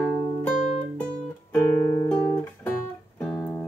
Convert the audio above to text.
(no speech)